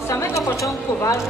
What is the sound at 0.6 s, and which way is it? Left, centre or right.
Speech, left.